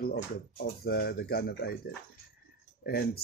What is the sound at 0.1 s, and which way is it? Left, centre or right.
Speech, left.